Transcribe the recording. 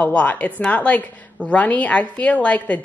A lot. It's not like runny. I feel like the